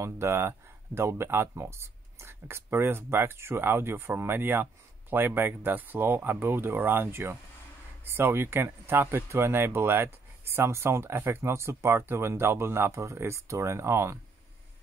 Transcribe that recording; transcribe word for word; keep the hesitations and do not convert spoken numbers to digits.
The Dolby Atmos. Experience back through audio for media playback that flow above around you. So you can tap it to enable it. Some sound effects not supported when Dolby Atmos is turned on.